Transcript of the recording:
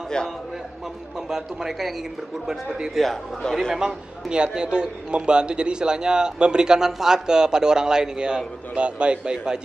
Membantu mereka yang ingin berkurban seperti itu. Ya, betul. Jadi memang niatnya itu membantu, jadi istilahnya memberikan manfaat kepada orang lain ya. Betul. Baik, Pak Haji.